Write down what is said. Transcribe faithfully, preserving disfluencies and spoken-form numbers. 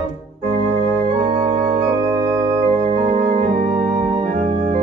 (no speech)